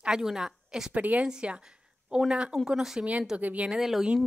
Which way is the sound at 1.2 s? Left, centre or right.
Centre.